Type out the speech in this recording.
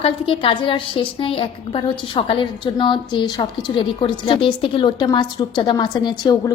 সকাল থেকে কাজের আর শেষ নাই। একবার হচ্ছে সকালের জন্য যে সবকিছু রেডি করেছিলাম, দেশ থেকে লোট্টা মাছ, রূপচাঁদা মাছ এনেছে, ওগুলো।